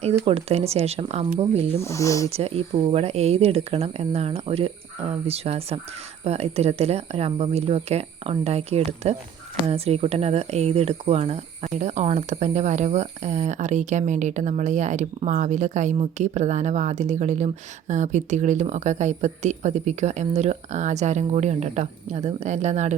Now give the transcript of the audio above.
ഇത് കൊടുത്തതിന് ശേഷം അമ്പും വില്ലും ഉപയോഗിച്ച് ഈ പൂവട എയ്തെടുക്കണം എന്നാണ് ഒരു വിശ്വാസം. അപ്പോൾ ഇത്തരത്തിൽ ഒരു അമ്പും വില്ലുമൊക്കെ ഉണ്ടാക്കിയെടുത്ത് ശ്രീകുട്ടൻ അത് എയ്തെടുക്കുവാണ്. പിന്നീട് ഓണത്തപ്പന്റെ വരവ് അറിയിക്കാൻ വേണ്ടിയിട്ട് നമ്മൾ ഈ അരി മാവിൽ കൈമുക്കി പ്രധാന വാതിലുകളിലും ഭിത്തികളിലും ഒക്കെ കൈപ്പത്തി പതിപ്പിക്കുക എന്നൊരു ആചാരം കൂടിയുണ്ട് കേട്ടോ. അതും എല്ലാ നാടുകളിലും.